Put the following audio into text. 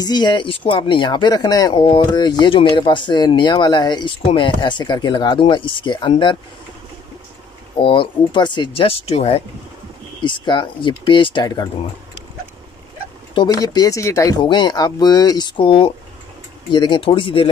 Easy है, इसको आपने यहाँ पे रखना है और ये जो मेरे पास नया वाला है इसको मैं ऐसे करके लगा दूंगा इसके अंदर और ऊपर से जस्ट जो है इसका ये पेच टाइट कर दूंगा। तो भाई ये पेच ये टाइट हो गए हैं। अब इसको ये देखें थोड़ी सी देर।